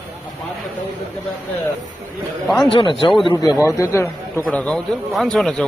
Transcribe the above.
514 રૂપિયા ભાવ થયો છે. ટુકડા ઘઉં છે, 514.